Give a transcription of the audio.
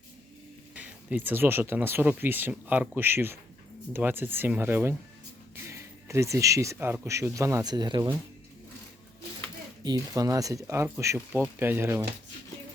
Дивіться, зошити на 48 аркушів 27 гривень, 36 аркушів 12 гривень і 12 аркушів по 5 гривень.